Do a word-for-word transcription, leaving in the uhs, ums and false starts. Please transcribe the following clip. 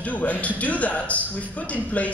Do. And to do that, we've put in place